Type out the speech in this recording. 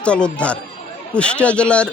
উদ্ধার। কুষ্টিয়া জেলার।